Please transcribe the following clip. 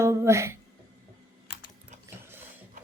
Vabbè.